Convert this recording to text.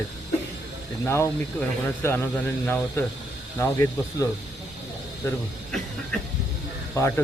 ते नाव मी कोणाचं अनावधानाने नाव होतं, नाव घेत बसलो तर पहाटे.